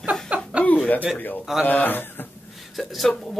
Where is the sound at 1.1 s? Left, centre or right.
Left.